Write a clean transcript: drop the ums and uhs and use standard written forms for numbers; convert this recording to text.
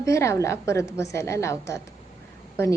अभयरावला परत बसायला लावतात. पण.